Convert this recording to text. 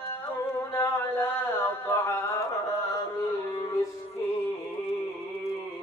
على طعام المسكين.